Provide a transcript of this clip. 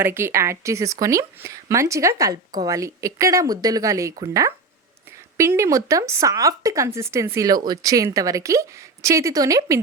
వరకు యాడ్ చేసేసుకొని మంచిగా కలుపుకోవాలి. ఎక్కడ ముద్దలుగా లేకుండా పిండి మొత్తం సాఫ్ట్ కన్సిస్టెన్సీలో వచ్చేంత వరకు చేతితోనే పిండి.